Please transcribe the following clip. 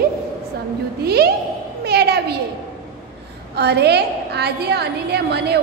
સમજૂતી મેળવીએ. અરે, આજે અનિલે મને